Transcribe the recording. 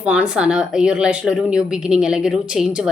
Vans ആണ്. ഈ റിലേഷനിൽ ഒരു ന്യൂ ബിഗിനിങ് അല്ലെങ്കിൽ ഒരു ചേഞ്ച്.